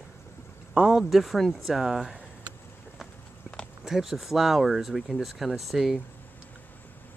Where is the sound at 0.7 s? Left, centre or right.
Centre.